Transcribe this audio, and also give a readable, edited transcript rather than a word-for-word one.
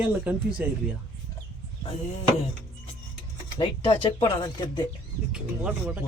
இல்லை, கன்ஃபியூஸ் ஆயிடுறியா? அது லைட்டாக செக் பண்ணாதான் தெரியுது. மோட்டர் மட்டும்.